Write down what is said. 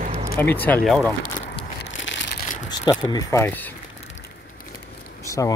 Let me tell you, hold on. I'm stuffing my face. I'm so